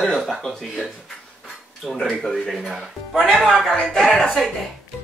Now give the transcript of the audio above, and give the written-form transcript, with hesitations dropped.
Lo estás consiguiendo. Un rico diré nada. Ponemos a calentar el aceite.